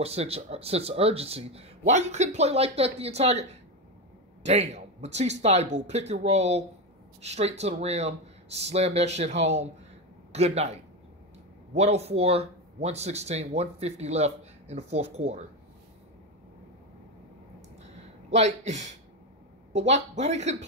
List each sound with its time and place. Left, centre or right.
0.0 s a man's voice: right
18.3 s speech: right